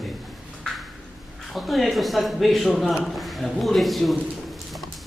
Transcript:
Ото я якось так вийшов на вулицю.